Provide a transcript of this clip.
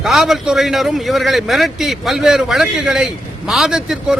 காவல்துறையினரும் இவர்களை மிரட்டி பல்வேறு வழக்குகளை மாதத்திற்கு ஒரு